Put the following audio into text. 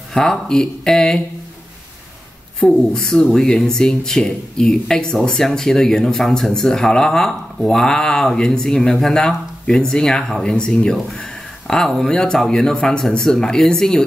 好，以 a -5、4为圆心，且与 x 轴相切的圆的方程式。好了哈，哇，圆心有没有看到？圆心啊，好，圆心有啊，我们要找圆的方程式嘛，圆心有。